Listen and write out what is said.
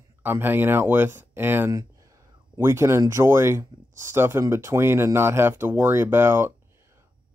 I'm hanging out with, and we can enjoy stuff in between and not have to worry about